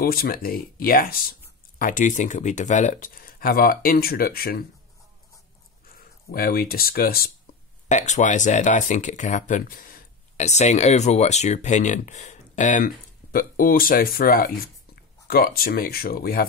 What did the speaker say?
Ultimately, yes, I do think it'll be developed. Have our introduction where we discuss X, Y, Z. I think it could happen. Saying overall, what's your opinion? But also throughout, you've got to make sure we have